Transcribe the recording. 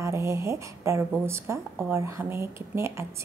रहे हैं तरबूज का और हमें कितने अच्छे।